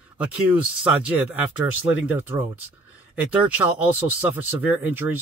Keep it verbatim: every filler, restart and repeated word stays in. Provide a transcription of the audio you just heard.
Accused Sajid after slitting their throats. A third child also suffered severe injuries.